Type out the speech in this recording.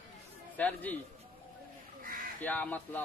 Sir जी क्या मसला?